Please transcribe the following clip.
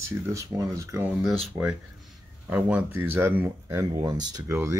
See, this one is going this way. I want these end ones to go the